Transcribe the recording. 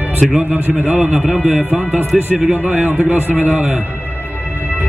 Przyglądam się medalom, naprawdę fantastycznie wyglądają tegoroczne medale.